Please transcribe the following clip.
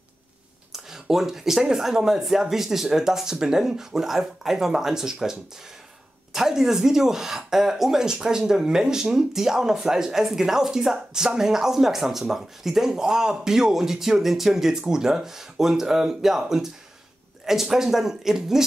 Und ich denke, es ist einfach mal sehr wichtig, das zu benennen und einfach mal anzusprechen. Teilt dieses Video, um entsprechende Menschen, die auch noch Fleisch essen, genau auf diese Zusammenhänge aufmerksam zu machen. Die denken, oh, Bio und den Tieren geht's gut, ne? Und, ja, und entsprechend dann eben nicht.